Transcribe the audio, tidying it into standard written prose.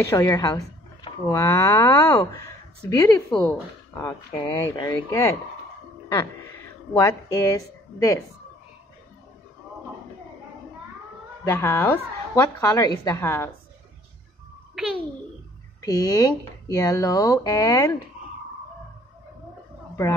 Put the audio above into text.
Show your house. Wow, it's beautiful. Okay, very good. What is this? The house. What color is the house? Pink. Pink, yellow, and brown.